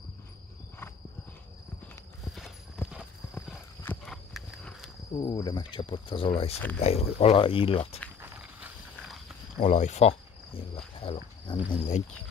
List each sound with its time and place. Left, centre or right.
2.2 s clip-clop: centre
5.1 s speech: left
8.2 s walk: centre
9.6 s speech: left